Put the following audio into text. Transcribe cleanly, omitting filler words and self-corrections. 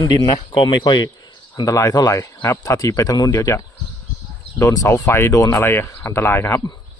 ดินนะก็ไม่ค่อยอันตรายเท่าไหร่นะครับ ถ้าถีบไปทางนู้นเดี๋ยวจะ โดนเสาไฟโดนอะไรอันตรายนะครับ